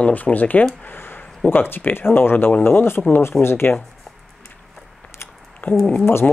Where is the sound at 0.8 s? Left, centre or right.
Left.